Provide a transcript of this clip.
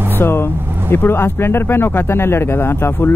So ఇప్పుడు ఆ Splendor పైన ఒక అతను వెళ్ళాడు కదా, అట్లా ఫుల్.